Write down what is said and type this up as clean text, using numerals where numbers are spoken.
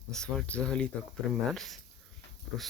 Асфальт взагалі так примерз. Просто.